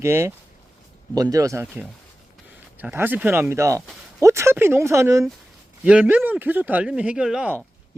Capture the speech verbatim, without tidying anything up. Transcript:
게 먼저라고 생각해요. 자, 다시 표현합니다. 어차피 농사는 열매만 계속 달리면 해결나.